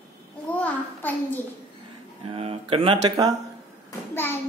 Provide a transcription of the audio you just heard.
Goa, Panaji. Karnataka? Bangalore.